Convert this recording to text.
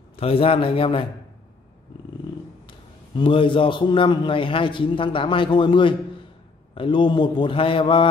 Thời gian này anh em này, 10 giờ 05 ngày 29 tháng 8 2020, lô 11233.